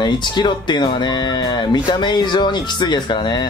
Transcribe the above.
1キロっていうのはね、見た目以上にきついですからね。